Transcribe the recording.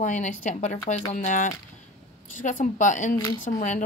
And I stamped butterflies on that. Just got some buttons and some random